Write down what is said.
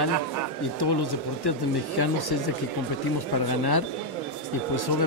Y todos los deportistas mexicanos es de que competimos para ganar y pues obviamente.